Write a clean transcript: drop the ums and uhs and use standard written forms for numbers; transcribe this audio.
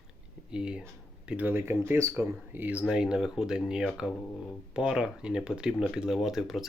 І під великим тиском, і з неї не виходить ніяка пара, і не потрібно підливати в процес.